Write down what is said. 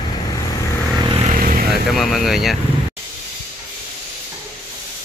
Rồi, cảm ơn mọi người nha.